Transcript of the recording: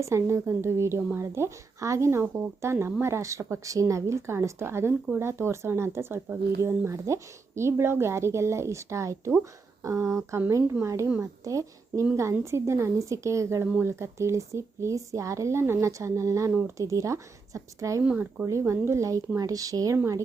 ಸಣ್ಣದೊಂದು ವೀಡಿಯೋ ಮಾಡಿದೆ. ಹಾಗೆ ನಾವು ಹೋಗ್ತಾ ನಮ್ಮ ರಾಷ್ಟ್ರ ಪಕ್ಷಿ ನವಿಲು ಕಾಣಿಸ್ತು, ಅದನ್ನು ಕೂಡ ತೋರಿಸೋಣ ಅಂತ ಸ್ವಲ್ಪ ವೀಡಿಯೋನ ಮಾಡಿದೆ. ಈ ಬ್ಲಾಗ್ ಯಾರಿಗೆಲ್ಲ ಇಷ್ಟ ಆಯಿತು ಕಮೆಂಟ್ ಮಾಡಿ ಮತ್ತು ನಿಮ್ಗೆ ಅನಿಸಿದ್ದನ್ನು ಅನಿಸಿಕೆಗಳ ಮೂಲಕ ತಿಳಿಸಿ ಪ್ಲೀಸ್. ಯಾರೆಲ್ಲ ನನ್ನ ಚಾನಲ್ನ ನೋಡ್ತಿದ್ದೀರಾ ಸಬ್ಸ್ಕ್ರೈಬ್ ಮಾಡ್ಕೊಳ್ಳಿ, ಒಂದು ಲೈಕ್ ಮಾಡಿ, ಶೇರ್ ಮಾಡಿ.